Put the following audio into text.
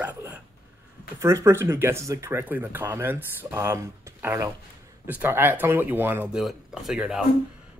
Traveler. The first person who guesses it correctly in the comments, I don't know. Just tell me what you want, I'll do it. I'll figure it out.